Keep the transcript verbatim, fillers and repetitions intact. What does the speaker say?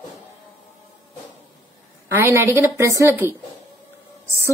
ఆయన అడిగిన ప్రశ్నలకి.